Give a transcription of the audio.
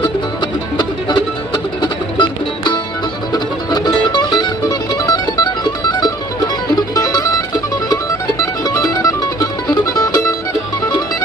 (no speech)